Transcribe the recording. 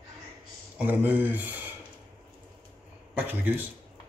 I'm going to move back to the goose.